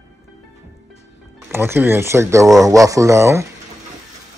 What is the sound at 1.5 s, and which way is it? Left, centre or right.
Speech, centre.